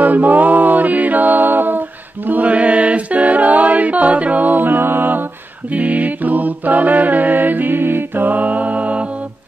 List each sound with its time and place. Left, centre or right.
0.0 s music: right
2.2 s mantra: right
5.7 s mantra: right